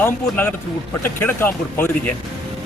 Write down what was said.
ஆம்பூர் நகரத்திற்கு உட்பட்ட கிழக்காம்பூர் பகுதிங்க.